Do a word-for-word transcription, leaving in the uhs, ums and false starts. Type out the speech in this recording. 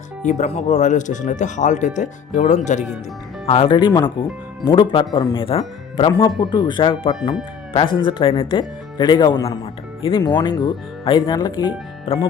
ఈ Brahmapuram railway station అయితే halt అయితే ఇవ్వడం జరిగింది. ఆల్రెడీ మనకు మూడు ప్లాట్ఫామ్ మీద Brahmapur to Visakhapatnam passenger train అయితే రెడీగా ఉందన్నమాట. ఇది మార్నింగ్ ఐదు గంటలకి బ్రహ్మ.